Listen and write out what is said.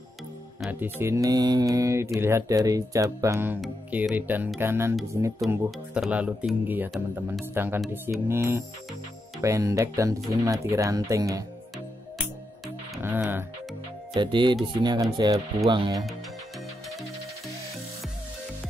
Nah, di sini dilihat dari cabang kiri dan kanan di sini tumbuh terlalu tinggi ya teman-teman. Sedangkan di sini pendek dan di sini mati ranting ya. Nah, jadi di sini akan saya buang ya.